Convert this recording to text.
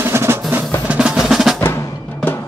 (no speech)